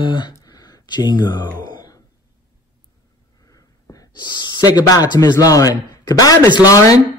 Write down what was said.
Jingo. Say goodbye to Miss Lauren. Goodbye, Miss Lauren.